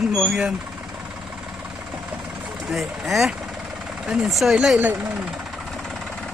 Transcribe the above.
Hmuh ang hian hei an insawi laih laih mai a ni.